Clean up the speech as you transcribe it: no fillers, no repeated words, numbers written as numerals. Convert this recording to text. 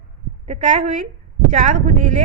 तर काय होईल? 4 गुणिले.